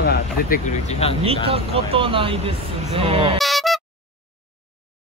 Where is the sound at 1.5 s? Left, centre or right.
Centre.